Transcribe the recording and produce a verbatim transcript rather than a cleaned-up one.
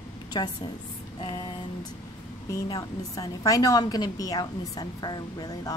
Dresses and being out in the sun. If I know I'm gonna be out in the sun for a really long